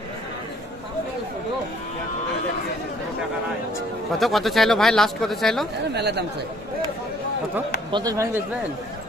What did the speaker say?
কত কত চাইলো ভাই? লাস্ট কত চাইলো? মেলা দাম চাই। কত? 50 ভাঙি বেচবেন?